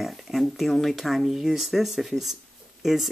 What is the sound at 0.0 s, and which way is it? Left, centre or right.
Speech, centre.